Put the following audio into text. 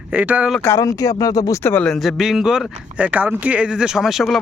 এটার হলো কারণ কি আপনারা তো বুঝতে পারলেন যে বিঙ্গোর কারণ কি, এই যে সমস্যাগুলো।